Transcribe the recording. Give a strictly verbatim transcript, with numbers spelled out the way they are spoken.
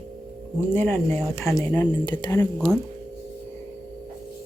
못 내놨네요. 다 내놨는데 다른 건.